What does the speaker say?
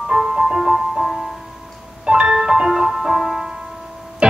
(no speech)